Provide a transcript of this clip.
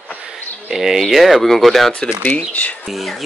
And yeah, we're gonna go down to the beach.